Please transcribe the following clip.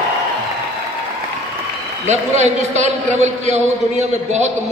मैं पूरा हिंदुस्तान ट्रेवल किया हूं, दुनिया में बहुत।